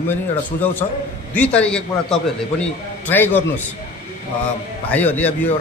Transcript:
मेरो एउटा सुझाव छ, 2 तारिक एकपल्ट तपाईँहरूले पनि ट्राई गर्नुहोस्। भाइहरूले अब यो।